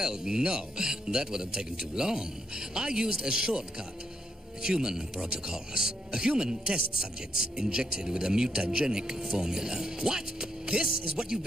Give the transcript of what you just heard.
No, that would have taken too long. I used a shortcut. Human protocols. Human test subjects injected with a mutagenic formula. What? This is what you've